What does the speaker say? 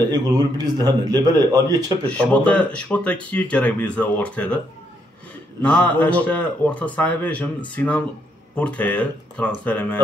Ê gul wir bilîzin hene. Lê belê aliyê çepê tamamen. Ji bo te kî gerek bilîze ortê de? Niha ez te orta sahayê bêjim Sinan Kurt heye transferê me.